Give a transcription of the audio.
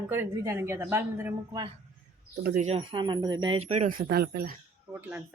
કરીને દ્વિજાને ગયા હતા બાલ મંદિરે મૂકવા. તો બધું જો સામાન બધો બહાર પડ્યો છે. ચાલો, પહેલાં રોટલા.